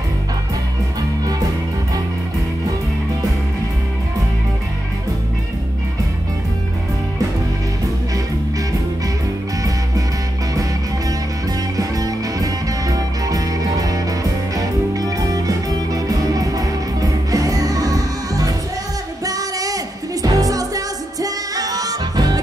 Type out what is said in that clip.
Yeah, tell everybody the new Blues All Stars in town.